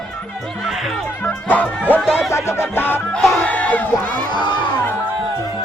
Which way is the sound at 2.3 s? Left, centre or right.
Left.